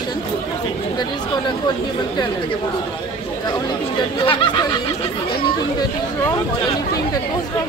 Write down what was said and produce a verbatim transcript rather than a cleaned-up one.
That is got a God-given talent. The only thing that we always tell him, anything that is wrong or anything that goes wrong.